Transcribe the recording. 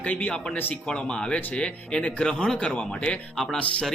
કંઈ બી આપણને શીખવાડવામાં આવે છે, એને ગ્રહણ કરવા માટે આપણા શરીર.